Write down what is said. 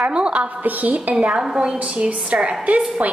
Caramel off the heat, and now I'm going to start at this point.